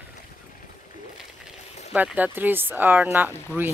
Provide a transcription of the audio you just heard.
But the trees are not green.